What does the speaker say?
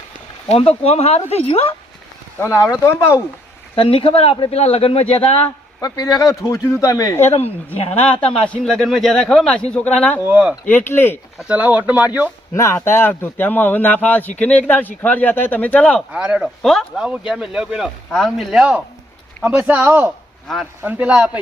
આમ તો કોમ સારું થઈ ગયું હો. તમને આવડે તો એમ પાવું. તને નહીં ખબર, આપણે પેલા લગ્નમાં જ્યાં હતા? પણ પેલી વખત ઠોચ્યું તું તમે. એ તો જ્યાણા હતા, માસીન લગ્નમાં જ્યાં હતા, ખબર, માસી છોકરાના? ઓહો. એટલે. આ ચલાવો, ઓટો મારજો. ના હતા ધોતિયામાં હવે ના ફાવે, શીખીને એક દાડ શીખવાડ જતા તમે ચલાવો. હા, રેડો. હો. લાવ, હું ગેમ લેવ પેલો. હા, મેં લ્યો આમ બસ આવો. હા. અને પેલા.